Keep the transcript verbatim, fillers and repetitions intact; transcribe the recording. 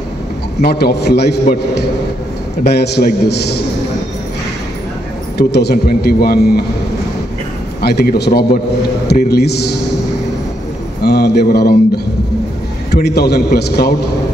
Not of life, but dais like this. two thousand twenty-one, I think it was Robert pre-release. Uh, there were around twenty thousand plus crowd.